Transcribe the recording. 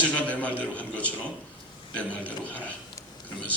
내 말대로 한 것처럼 내 말대로 하라. 그러면서.